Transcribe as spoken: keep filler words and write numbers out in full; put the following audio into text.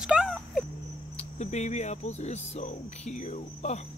The baby apples are so cute. Oh.